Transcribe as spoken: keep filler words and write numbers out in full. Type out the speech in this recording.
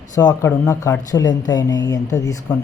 So అక్కడ ఉన్న ఖర్చులు ఎంత అయినాయి, ఎంత తీసుకొని.